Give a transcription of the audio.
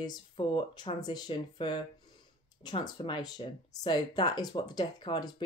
For transition, for transformation. So that is what the Death card is